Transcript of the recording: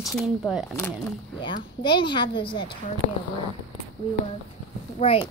But I mean, Yeah, they didn't have those at Target where we live. Right.